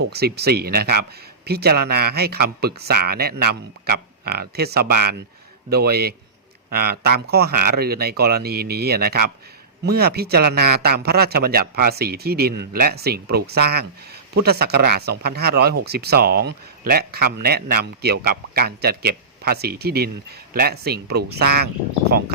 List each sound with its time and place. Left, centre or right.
0.0 s speech: right